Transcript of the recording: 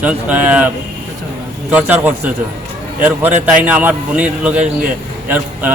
Torture করছে। তো এরপরে তাই না আমার বোনের লোকের সঙ্গে এর।